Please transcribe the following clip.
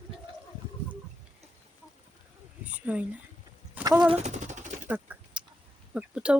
Şöyle. Kovala. Bak. Bak bu tavuk.